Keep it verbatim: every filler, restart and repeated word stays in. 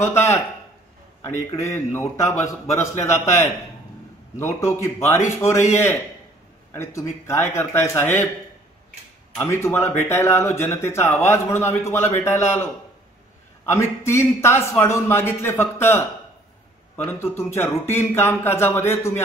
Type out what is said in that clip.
होतात आणि इकडे नोटा बस बरसल्या जात आहेत. नोटो की बारिश हो रही है. आणि तुम्ही काय करताय साहेब? आम्ही तुम्हाला भेटायला आलो, जनतेचा आवाज म्हणून आम्ही तुम्हाला भेटायला आलो. आम्ही तीन तास वाढवून मागितले फक्त, परंतु तुमच्या रुटीन कामकाजामध्ये तुम्ही.